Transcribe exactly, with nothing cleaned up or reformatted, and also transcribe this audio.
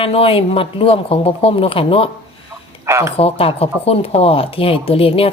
น้อยมัดร่วมของพ่อพรมเนาะค่ะเนาะ ครับ ก็ขอกราบขอบพระคุณพ่อที่ให้ตัวเลขแนว